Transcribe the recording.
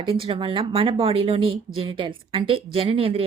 పాటించడం వల్ల మన బాడీలోని జెనిటల్స్ అంటే జననేంద్రియ.